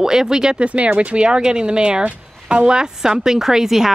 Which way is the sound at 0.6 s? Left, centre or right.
Right.